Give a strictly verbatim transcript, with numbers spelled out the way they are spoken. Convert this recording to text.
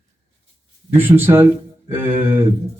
Düşünsel e,